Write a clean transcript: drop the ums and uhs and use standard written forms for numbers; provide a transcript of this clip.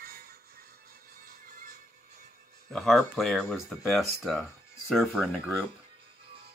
The harp player was the best surfer in the group.